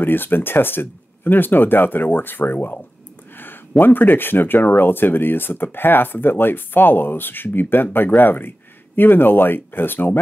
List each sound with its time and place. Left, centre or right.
0.0 s speech: left